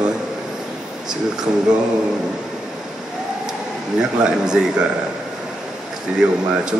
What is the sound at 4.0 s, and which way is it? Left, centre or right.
Speech, centre.